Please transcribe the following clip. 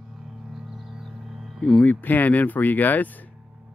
Let me pan in for you guys.